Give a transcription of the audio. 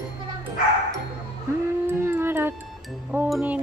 น่ารัก โอ้นี่